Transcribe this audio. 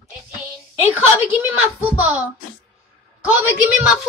And Kobe, give me my football. Kobe, give me my football.